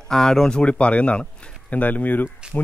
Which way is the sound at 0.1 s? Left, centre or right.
Centre.